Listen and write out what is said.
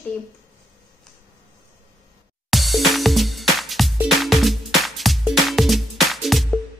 Кліп.